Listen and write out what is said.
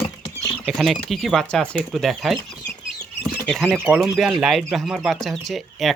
এখানে কি কি বাচ্চা আছে একটু দেখাই। এখানে কলম্বিয়ান লাইট ব্রাহ্মার বাচ্চা হচ্ছে।